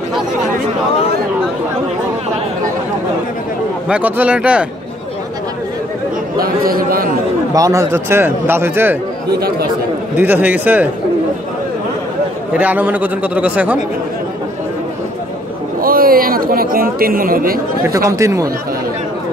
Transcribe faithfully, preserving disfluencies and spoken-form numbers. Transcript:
ভাই কত চালেন এটা? বাউন্ন হাজার যাচ্ছে। দাঁত হয়েছে? দুই দাঁত হয়ে গেছে। এটা আনুমানিক ওজন কতটুকু আছে এখন? ওই কম তিন মণ হবে। একটু কম তিন মণ।